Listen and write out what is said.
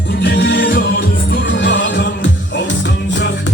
Gidiyoruz durmadan Alsancak.